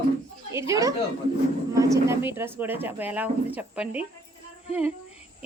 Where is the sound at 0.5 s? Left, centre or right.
Centre.